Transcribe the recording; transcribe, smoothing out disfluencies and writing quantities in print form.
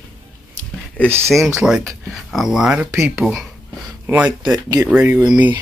It seems like a lot of people like that get ready with me.